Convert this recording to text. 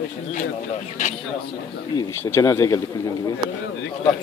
İyi işte, cenazeye geldik bildiğin gibi.